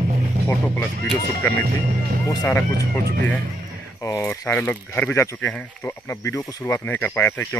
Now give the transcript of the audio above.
Photo plus video shoot करनी थी, वो सारा कुछ हो चुकी है और सारे लोग घर भी जा चुके हैं। तो अपना वीडियो को शुरुआत नहीं कर पाए थे। क्यों?